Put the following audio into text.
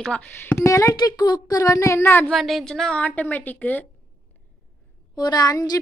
இந்த electric cooker வந்து என்ன அட்வான்டேஜ்னால் ஆட்டோமேட்டிக்கு. ஒரு 5.